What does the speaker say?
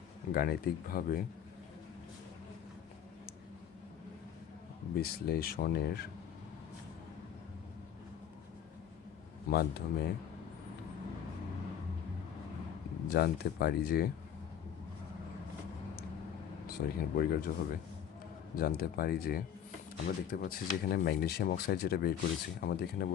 গাণিতিকভাবে বিশ্লেষণের মাধ্যমে জানতে পারি যে, সরি, এখানে পরিকার্য হবে, জানতে পারি যে আমরা দেখতে পাচ্ছি যে এখানে ম্যাগনেসিয়াম অক্সাইড যেটা বের করেছি, আমাদের এখানে।